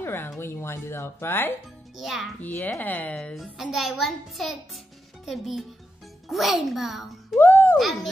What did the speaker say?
Around when you wind it up, right? Yeah. Yes. And I want it to be rainbow. Woo!